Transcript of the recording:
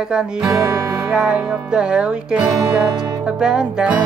Like an eagle in the eye of the hurricane, that's a bandana.